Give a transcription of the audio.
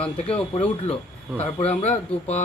থেকে ওপরে উঠলো। তারপরে আমরা দু পা।